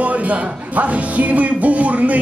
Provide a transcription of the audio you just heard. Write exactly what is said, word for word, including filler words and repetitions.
Архивы в урны.